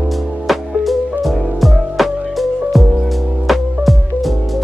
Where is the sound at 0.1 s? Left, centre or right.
Centre.